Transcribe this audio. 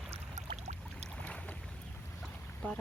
Para.